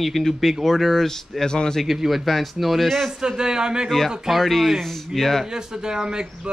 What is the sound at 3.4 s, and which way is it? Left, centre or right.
Speech, centre.